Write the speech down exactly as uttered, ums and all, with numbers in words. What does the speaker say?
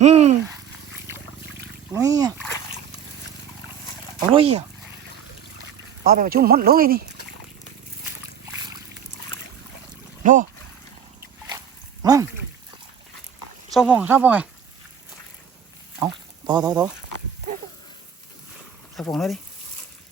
อืม นี่อ่ะ อร่อยอ่ะ ปลาไปประชุมหมดเลยนี่ โน่ นั่น สองฟองสามฟองไง เอาต่อต่อต่อ สามฟองเลยดิ